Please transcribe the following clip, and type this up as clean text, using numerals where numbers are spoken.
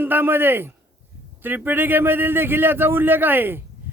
ग्रंथामध्ये त्रिपिटकेमधील देखील याचा उल्लेख आहे.